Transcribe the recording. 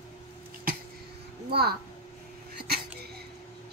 Law.